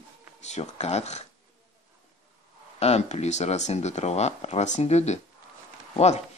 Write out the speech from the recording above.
sur 4 1 plus racine de 3 racine de 2. واضح؟